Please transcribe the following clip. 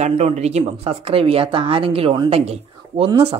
കണ്ടുകൊണ്ടിരിക്കുമ്പം subscribe ചെയ്യാത്ത ആരെങ്കിലും ഉണ്ടെങ്കിൽ ഒന്ന്.